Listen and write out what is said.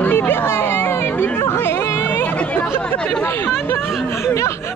Libéré, libéré.